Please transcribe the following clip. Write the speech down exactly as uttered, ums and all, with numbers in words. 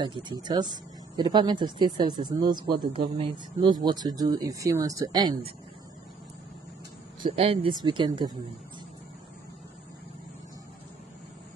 Agitators. The Department of State Services knows what the government knows what to do in few months to end to end this wicked government.